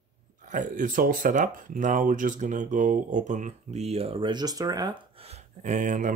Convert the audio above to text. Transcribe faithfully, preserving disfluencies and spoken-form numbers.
I, it's all set up. Now we're just gonna go open the uh, register app, and I'm